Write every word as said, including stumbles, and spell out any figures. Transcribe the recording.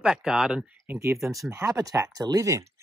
Back garden and give them some habitat to live in.